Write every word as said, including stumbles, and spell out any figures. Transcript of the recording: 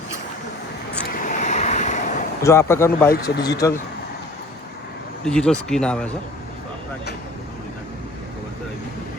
જો આ પ્રકારનું બાઇક છે, digital digital screen આવે છે.